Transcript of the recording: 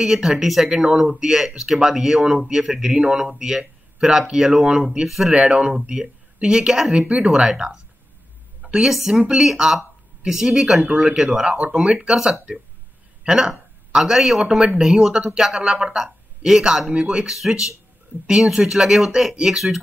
ये 30 second on होती है, उसके बाद ये ऑन होती है, फिर ग्रीन ऑन होती है, फिर आपकी येलो ऑन होती है, फिर रेड ऑन होती है। तो ये क्या है, रिपीट हो रहा है टास्क। तो ये सिंपली आप किसी भी कंट्रोलर के द्वारा ऑटोमेट कर सकते हो, है ना। अगर ये ऑटोमेट नहीं होता तो क्या करना पड़ता, एक आदमी को एक स्विच, 3 स्विच लगे होते, एक स्विच।